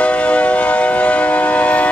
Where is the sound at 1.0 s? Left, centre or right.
Left.